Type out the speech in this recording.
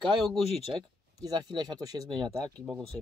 Klikają guziczek i za chwilę światło się zmienia, tak? I mogą sobie